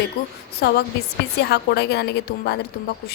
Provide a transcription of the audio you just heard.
So ಅವಾಗ ಬಿಸಿ ಬಿಸಿ ಹಾಕ್ಕೊಡೋಕೆ ನನಗೆ ತುಂಬ ಅಂದರೆ ತುಂಬ ಖುಷಿ.